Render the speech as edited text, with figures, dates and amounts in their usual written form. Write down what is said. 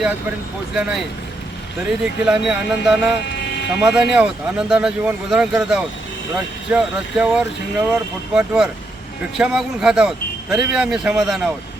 आजपर्यंत पोहोचल्या नाही, तरी देखील आम्ही आनंदानं समाधानी आहोत, आनंदानं जीवन गुजरण करत आहोत. रस्त्यावर, सिग्नलवर, फुटपाथवर भिक्षा मागून खात आहोत, तरी बी आम्ही समाधान आहोत.